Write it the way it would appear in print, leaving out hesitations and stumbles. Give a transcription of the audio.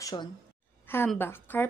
Humpback.